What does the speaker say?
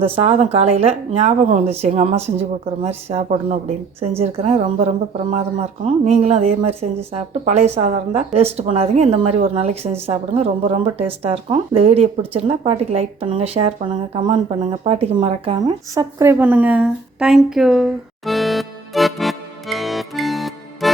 இந்த சாதம் காலையில் ஞாபகம் வந்துச்சு, எங்கள் அம்மா செஞ்சு கொடுக்குற மாதிரி சாப்பிடணும் அப்படின்னு செஞ்சுருக்கிறேன். ரொம்ப ரொம்ப பிரமாதமாக இருக்கும். நீங்களும் அதே மாதிரி செஞ்சு சாப்பிட்டு பழைய சாதம் இருந்தால் வேஸ்ட் பண்ணாதீங்க. இந்த மாதிரி ஒரு நாளைக்கு செஞ்சு சாப்பிடுங்க, ரொம்ப ரொம்ப டேஸ்ட்டாக இருக்கும். இந்த வீடியோ பிடிச்சிருந்தா பாட்டிக்கு லைக் பண்ணுங்கள், ஷேர் பண்ணுங்கள், கமெண்ட் பண்ணுங்கள். பாட்டிக்கு மறக்காமல் சப்ஸ்கிரைப் பண்ணுங்கள். Thank you.